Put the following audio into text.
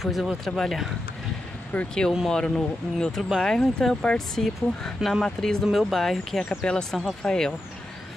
Depois eu vou trabalhar, porque eu moro em outro bairro, então eu participo na matriz do meu bairro, que é a Capela São Rafael.